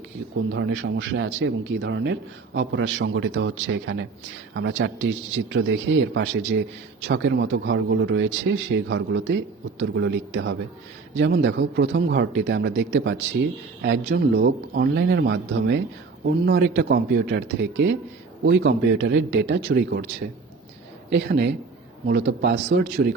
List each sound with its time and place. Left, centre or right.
0.5 s speech: right
21.1 s speech: right